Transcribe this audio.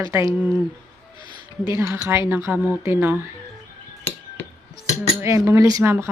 Tayong hindi nakakain ng kamote, no? So, ayan, bumili si mama.